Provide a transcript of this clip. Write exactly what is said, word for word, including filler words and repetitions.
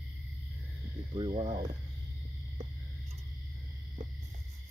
He's pretty wild.